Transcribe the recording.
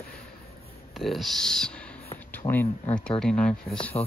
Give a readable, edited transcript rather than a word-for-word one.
This 20 or 39 for this Hill.